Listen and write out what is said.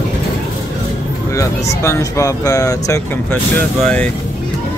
We got the SpongeBob token pusher by